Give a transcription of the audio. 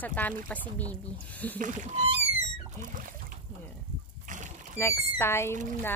Sa tummy pa si baby. Yeah. Next time na.